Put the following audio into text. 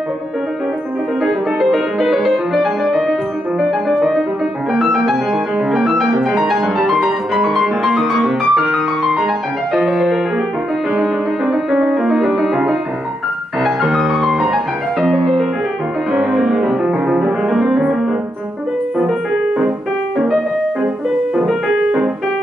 (no speech)